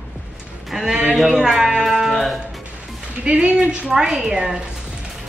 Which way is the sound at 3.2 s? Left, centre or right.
Right.